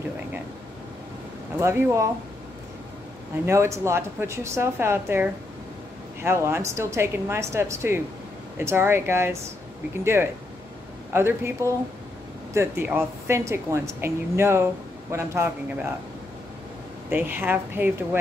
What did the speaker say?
Doing it. I love you all. I know it's a lot to put yourself out there. Hell, I'm still taking my steps too. It's all right, guys. We can do it. Other people, the authentic ones, and you know what I'm talking about, they have paved a way.